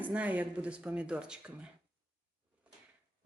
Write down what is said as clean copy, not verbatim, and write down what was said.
Знаю, як буде з помідорчиками.